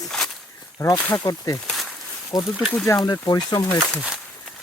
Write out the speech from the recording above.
রক্ষা করতে কতটুকু যে আমাদের পরিশ্রম হয়েছে।